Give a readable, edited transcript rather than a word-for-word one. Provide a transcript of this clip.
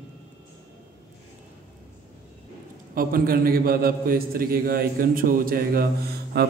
Open करने के बाद आपको इस तरीके का आइकन शो हो जाएगा। आप।